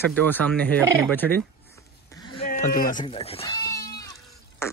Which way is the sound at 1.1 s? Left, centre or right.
Centre.